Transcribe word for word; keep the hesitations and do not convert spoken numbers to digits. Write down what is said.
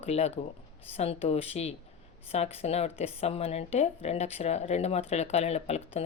లఘువు. సంతోషి. సాకి సున్నా పెడితే సమ్ అని అంటే రెండు అక్షర రెండు మాత్రల కాలంలో పలుకుతుంది.